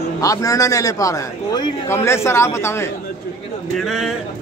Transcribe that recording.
आप निर्णय नहीं ले पा रहे हैं। कमलेश सर आप बताएं। निर्णय।